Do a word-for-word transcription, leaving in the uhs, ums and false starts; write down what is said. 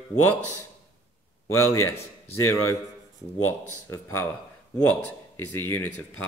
Watts? Well, yes, zero watts of power. Watt is the unit of power.